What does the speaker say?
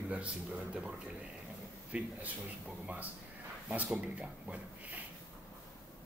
Hitler simplemente porque, en fin, eso es un poco más complicado. Bueno.